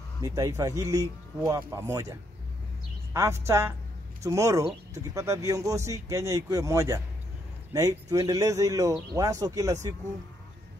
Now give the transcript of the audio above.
Ni taifa hili kuwa pamoja. After tomorrow tukipata viongozi, Kenya ikuwe moja, na tuendeleze hilo wazo kila siku.